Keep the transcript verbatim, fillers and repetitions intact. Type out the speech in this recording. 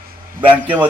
बँकेमध्ये.